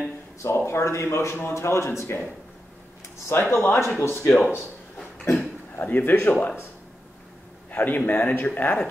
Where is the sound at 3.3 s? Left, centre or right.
Left.